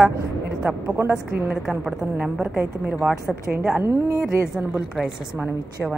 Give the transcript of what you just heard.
మీరు తప్పకుండా స్క్రీన్ మీద కనపడుతున్న నెంబర్కి అయితే మీరు వాట్సాప్ చేయండి. అన్ని రీజనబుల్ ప్రైసెస్ మనం ఇచ్చేవన్నీ.